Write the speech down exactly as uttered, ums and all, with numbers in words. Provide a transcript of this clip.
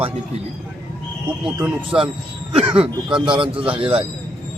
पाहणी केली. खूप मोठं नुकसान दुकानदारांचं झालेलं आहे.